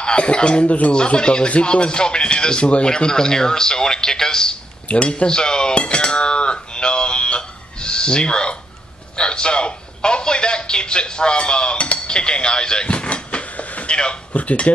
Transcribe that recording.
Está comiendo su cafecito y su galletita, mira. So it wouldn't kick us. ¿Ya viste? So error num 0. Alright, so hopefully that keeps it from kicking Isaac. You know. Porque qué.